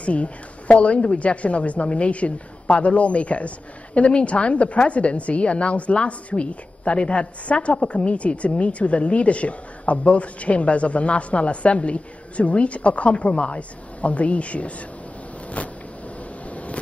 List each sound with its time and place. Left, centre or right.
0.0 s a woman's voice: left
16.4 s vehicle: left